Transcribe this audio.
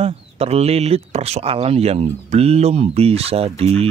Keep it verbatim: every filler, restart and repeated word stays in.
Terlilit persoalan yang belum bisa di.